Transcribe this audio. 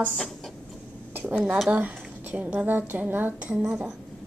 To another, to another, to another, to another.